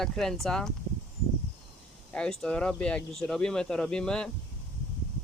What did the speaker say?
Zakręca. Ja już to robię, jak już robimy, to robimy.